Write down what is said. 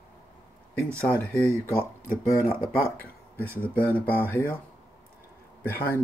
Inside here you've got the burner at the back. This is the burner bar here. Behind